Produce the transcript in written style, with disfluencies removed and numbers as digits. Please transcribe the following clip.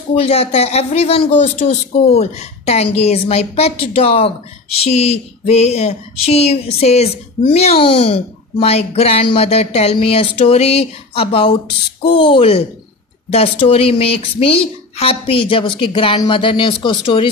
School जाता है। Everyone goes to school. Tangy is my pet dog. She says meow. My grandmother tell me a story about school. The story makes me happy. जब उसकी grand mother ने उसको story.